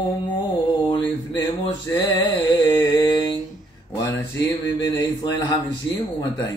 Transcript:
לפני משה, ואנשים מבני ישראל 50 ו-200.